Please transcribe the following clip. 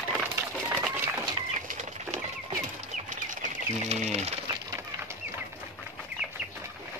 Nih.